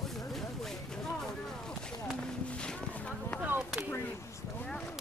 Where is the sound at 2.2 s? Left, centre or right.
Centre.